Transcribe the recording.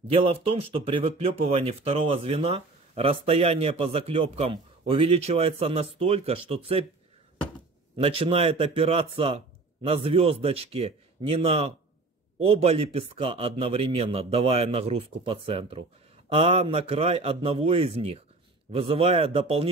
Дело в том, что при выклепывании второго звена расстояние по заклепкам увеличивается настолько, что цепь начинает опираться на звездочки не на оба лепестка одновременно, давая нагрузку по центру, а на край одного из них, вызывая